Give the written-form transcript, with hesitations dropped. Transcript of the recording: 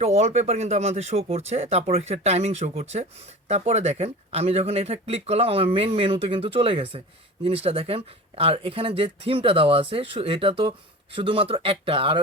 Wallpaper কিন্তু আমাদের show করছে, তারপর একটা টাইমিং শো করছে। তারপরে দেখেন আমি যখন এটা ক্লিক করলাম আমার মেন মেনুতে কিন্তু চলে গেছে জিনিসটা দেখেন। আর এখানে যে থিমটা দেওয়া আছে এটা তো শুধুমাত্র একটা, আর।